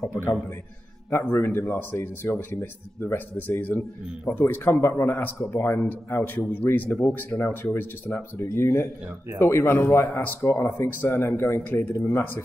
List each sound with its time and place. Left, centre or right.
1.2 s a man's voice: left